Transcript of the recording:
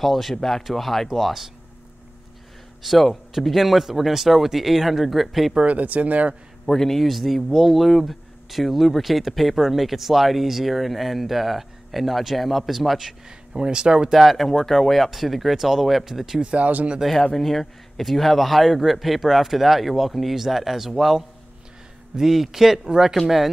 Polish it back to a high gloss. So to begin with, we're going to start with the 800 grit paper that's in there. We're going to use the wool lube to lubricate the paper and make it slide easier and not jam up as much. And we're going to start with that and work our way up through the grits all the way up to the 2000 that they have in here. If you have a higher grit paper after that, you're welcome to use that as well. The kit recommends